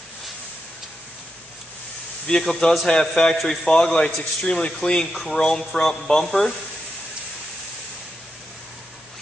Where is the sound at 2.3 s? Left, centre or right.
Left.